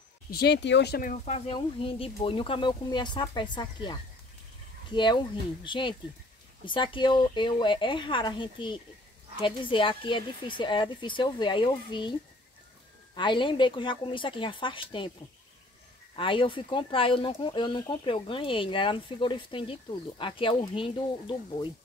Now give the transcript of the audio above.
Gente, hoje também vou fazer um rim de boi. Nunca mais eu comi essa peça aqui, ó. Que é o rim. Gente, isso aqui é raro a gente... Quer dizer, aqui é difícil, era difícil eu ver. Aí eu vi. Aí lembrei que eu já comi isso aqui já faz tempo. Aí eu fui comprar, eu não comprei, eu ganhei, né? Lá no frigorífico tem de tudo. Aqui é o rim do boi.